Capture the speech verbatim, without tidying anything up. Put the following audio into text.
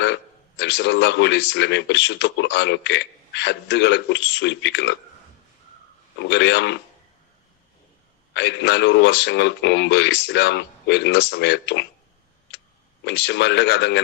നബി സല്ലല്ലാഹു അലൈഹി വസല്ലമയും പരിശുദ്ധ ഖുർആനൊക്കെ ഹദ്ദുകളെ കുറിച്ച് സൂചിപ്പിക്കുന്നത്. നമുക്കറിയാം, ആയിരത്തി നാനൂറ് വർഷങ്ങൾക്ക് മുമ്പ് ഇസ്ലാം വരുന്ന സമയത്തും മനുഷ്യന്മാരുടെ കഥ.